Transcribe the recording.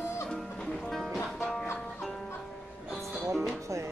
That's the one we play.